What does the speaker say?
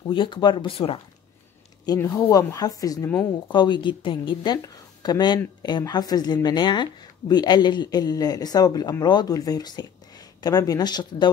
ويكبر بسرعة، لأن هو محفز نمو قوي جدا جدا، وكمان محفز للمناعة، بيقلل الإصابة بالأمراض والفيروسات، كمان بينشط الدورة.